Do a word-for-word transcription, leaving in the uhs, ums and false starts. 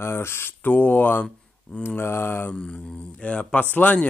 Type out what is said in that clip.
что послание.